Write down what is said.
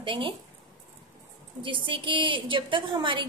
देंगे, जिससे कि जब तक हमारी